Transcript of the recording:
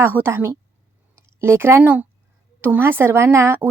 आहोत आम्ही. लेकरांनो, तुम्हा सर्वांना.